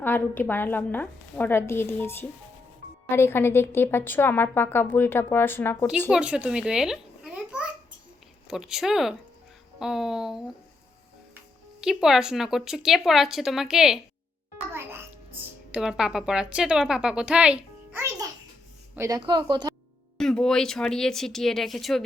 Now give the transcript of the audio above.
আর রুটি বানালাম না, অর্ডার দিয়ে দিয়েছি। আর এখানে দেখতেই পাচ্ছ আমার পাকা বুড়িটা পড়াশোনা করছে। কি করছো তুমি দোয়েল? পড়ছো? ও, কি পড়াশোনা করছো? কে পড়াচ্ছে তোমাকে? তোমার পাপা পড়াচ্ছে। তোমার পাপা কোথায়? ওই দেখো কোথায় বই ছড়িয়ে ছিটিয়ে রেখেছো।